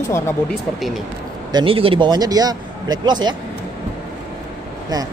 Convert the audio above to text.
Warna bodi seperti ini. Dan ini juga di bawahnya dia black gloss ya. Nah,